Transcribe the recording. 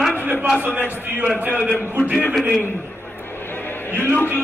Turn to the person next to you and tell them, "Good evening. You look